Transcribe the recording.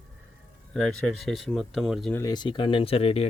Right side chassis మొత్తం original. AC condenser radiator.